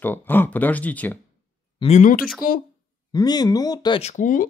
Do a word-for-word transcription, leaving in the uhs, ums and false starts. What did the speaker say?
Что? А, подождите. Минуточку. Минуточку.